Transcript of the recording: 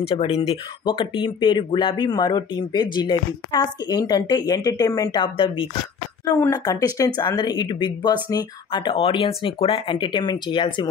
ఒక టీం పేరు గులాబీ, మరో టీం పేరు జిలేబీ. టాస్క్ ఏంటంటే entertainment of the week లో ఉన్న కంటెస్టెంట్స్ అందరూ ఇటు బిగ్ బాస్ని అటు ఆడియన్స్ని కూడా ఎంటర్టైన్మెంట్ చేయాల్సి.